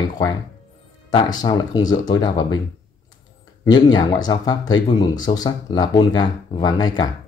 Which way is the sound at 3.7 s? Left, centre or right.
Centre.